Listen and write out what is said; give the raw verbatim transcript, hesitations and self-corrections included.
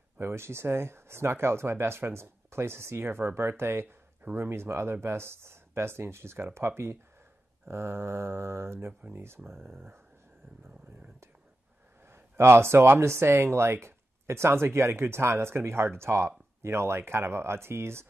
Wait, what did she say? Snuck out to my best friend's place to see her for her birthday. Her roomie's my other best bestie, and she's got a puppy. Uh, no, my. Oh, so I'm just saying, like, it sounds like you had a good time. That's gonna be hard to top. You know, like kind of a, a tease.